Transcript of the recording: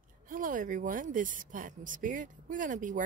Hello everyone, this is Platinum Spirit. We're going to be working.